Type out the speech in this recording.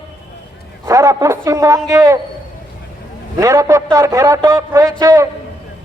সারা পশ্চিমবঙ্গে নিরাপত্তার ঘেরাটোপ রয়েছে।